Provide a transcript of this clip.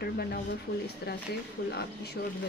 बना हुआ फुल इस तरह से फुल आपकी शर्ट।